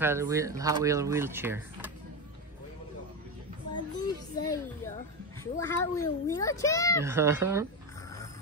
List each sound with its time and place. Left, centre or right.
0.0 s speech: centre
3.7 s children playing: centre
5.4 s speech: centre
7.0 s speech: centre